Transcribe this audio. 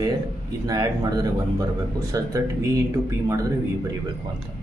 ಇದನ್ನ ಆ್ಯಡ್ ಮಾಡಿದ್ರೆ ಒನ್ ಬರಬೇಕು, such that V into P ಮಾಡಿದ್ರೆ ವಿ ಬರೀಬೇಕು ಅಂತ.